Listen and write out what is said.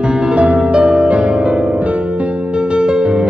(no speech)